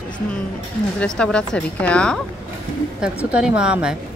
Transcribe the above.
Z restaurace v IKEA. Tak co tady máme?